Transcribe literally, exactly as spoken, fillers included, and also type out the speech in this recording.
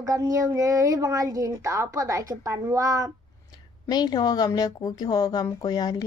Gam niu ne bang lin ta pa dai ke pan wa. Meitei ho gam le Kuki ho gam koya.